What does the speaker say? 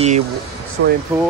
The swimming pool.